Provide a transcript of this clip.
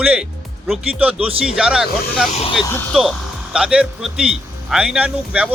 প্রকৃত দোষী যারা ঘটনার সঙ্গে যুক্ত তাদের প্রতি আইনানুগ ব্যবস্থা।